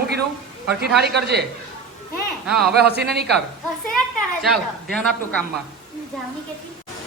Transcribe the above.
હું કીધું, હરખી થાળી કરજે. હે. હા, હવે હસીને નહીં કર. હસે જ તારા. ચાલ, ધ્યાન આપ તું કામમાં. જાવની કેટલી.